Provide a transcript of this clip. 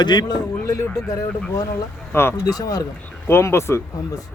നമ്മൾ ഉള്ളിലോട്ടും കരയോട്ടും പോകാനുള്ള ദിശമാർഗം. Compass. Compass.